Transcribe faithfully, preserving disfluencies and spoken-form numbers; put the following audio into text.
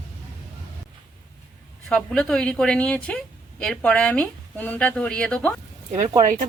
সবগুলো তৈরি করে নিয়েছি। এরপরে আমি উনুনটা ধরিয়ে দেবো। এবার কড়াইটা।